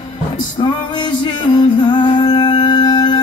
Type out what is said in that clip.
As long as you la la la.